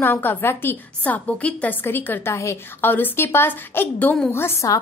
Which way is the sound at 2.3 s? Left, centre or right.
Left.